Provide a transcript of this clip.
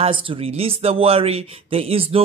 Us to release the worry. There is no